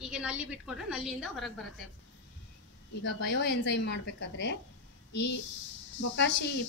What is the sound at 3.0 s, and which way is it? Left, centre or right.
Speech, left.